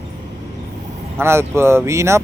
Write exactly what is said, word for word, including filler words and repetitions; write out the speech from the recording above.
ஆனால் அது இப்போ வீணாக.